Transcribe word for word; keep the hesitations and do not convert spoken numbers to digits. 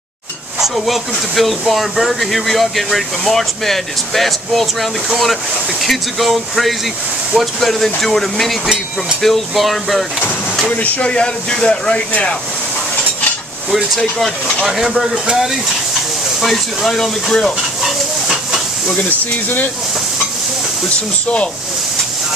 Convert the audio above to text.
So welcome to Bill's Bar and Burger. Here we are getting ready for March Madness. Basketball's around the corner. The kids are going crazy. What's better than doing a mini V from Bill's Bar and Burger? We're gonna show you how to do that right now. We're gonna take our, our hamburger patty, place it right on the grill. We're gonna season it with some salt.